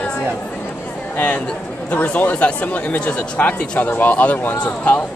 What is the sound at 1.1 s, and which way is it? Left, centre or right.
Speech, left.